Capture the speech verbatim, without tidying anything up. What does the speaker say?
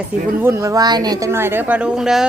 สิวุ่นวุ่นๆวายๆเนี่ยจังหน่อยเด้อปลาลุงเด้อ